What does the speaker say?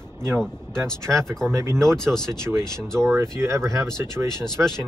You know, dense traffic, or maybe no-till situations, or if you ever have a situation, especially